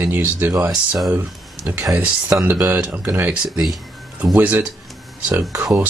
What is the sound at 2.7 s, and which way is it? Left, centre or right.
Speech, right.